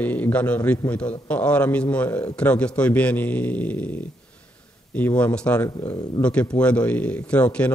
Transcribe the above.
Y gano el ritmo y todo. Ahora mismo creo que estoy bien y voy a mostrar lo que puedo y creo que no.